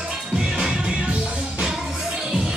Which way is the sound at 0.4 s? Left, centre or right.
Right.